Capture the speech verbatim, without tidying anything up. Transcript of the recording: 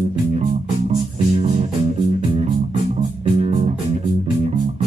(no speech)